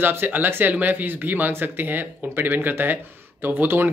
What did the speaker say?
आपसे अलग से एलुमनाई फीस भी मांग सकते हैं, उन पर डिपेंड करता है, तो वो तो।